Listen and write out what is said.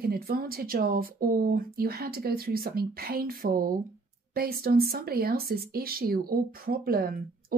Advantage of, or you had to go through something painful based on somebody else's issue or problem.